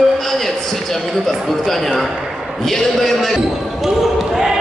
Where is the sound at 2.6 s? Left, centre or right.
Centre.